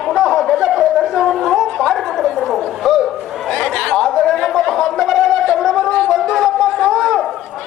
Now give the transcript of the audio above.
ಪುನಃ ಗಜ ಪ್ರದರ್ಶನವನ್ನು ಮಾಡಿಕೊಂಡು ಬಂದರು. ಆದರೆ ನಮ್ಮ ಬಾಂಧವರಾದ ಕೌರವರು ಬಂದು ನಮ್ಮನ್ನು.